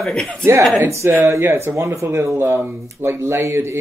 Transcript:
Yeah, it's a wonderful little like layered.